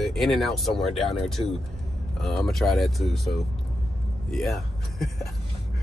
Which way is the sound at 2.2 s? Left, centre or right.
Centre.